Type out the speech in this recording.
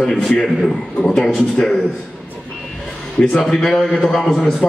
El infierno, como todos ustedes. Y es la primera vez que tocamos en España.